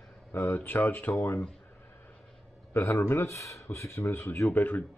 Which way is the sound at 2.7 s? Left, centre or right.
Left.